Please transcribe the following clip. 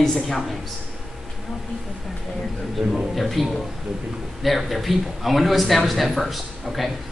These account names? They're people. They're people. I want to establish that first, okay?